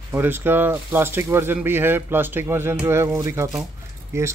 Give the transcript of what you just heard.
और इसका plastic version भी है, प्लास्टिक वर्जन जो है वो दिखाता हूँ। ये।